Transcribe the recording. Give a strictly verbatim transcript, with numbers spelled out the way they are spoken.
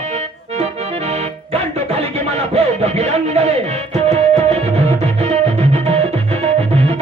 గంటు కలిగి మన పోగు విధంగానే.